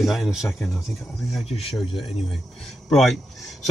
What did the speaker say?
That in a second. I think I just showed you that anyway. Right. So.